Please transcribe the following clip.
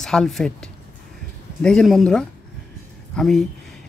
Sulphate. দেখছেন বন্ধুরা, আমি